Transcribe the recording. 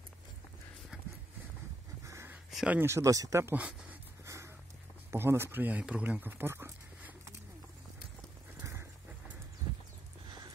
Сьогодні ще досі тепло. Погода сприяє прогулянка в парку.